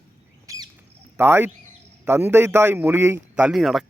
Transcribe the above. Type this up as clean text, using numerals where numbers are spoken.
தந்தை தாய் மொழியை தள்ளி.